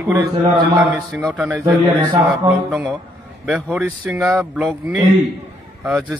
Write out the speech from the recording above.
उदालगुरि जिल्लानि सिङाव थानाय जे हरिसिङा ब्लक दङ, बे हरिसिङा ब्लकनि।